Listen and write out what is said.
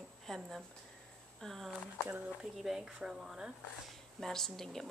Hem them. Got a little piggy bank for Alana. Madison didn't get